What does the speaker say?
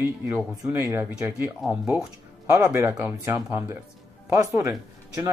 իրողություն է իրավիճակի ամբողջ հարաբերականությամբ հանդերձ։ Փաստորեն,